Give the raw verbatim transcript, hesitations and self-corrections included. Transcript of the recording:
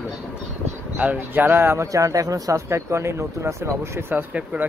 আর যারা আমার চ্যানেলটা এখনো সাবস্ক্রাইব করেনি, নতুন আছেন, অবশ্যই সাবস্ক্রাইব করে।